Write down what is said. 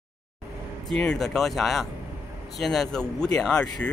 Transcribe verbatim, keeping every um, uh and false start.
今日的朝霞呀，现在是五点二十。